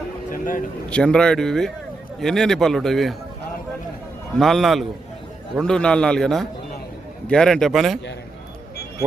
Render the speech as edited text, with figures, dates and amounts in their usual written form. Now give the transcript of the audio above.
చంద్రాయుడు. ఇవి ఎన్ని ఎన్ని పళ్ళు ఉంటాయి ఇవి? నాలుగు నాలుగు, రెండు నాలుగు నాలుగేనా? గ్యారంటీ పని?